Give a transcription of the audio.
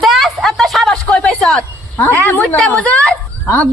দেশ এত সাবাস কই পাইছত? হ্যাঁ মুইতা মুজুর।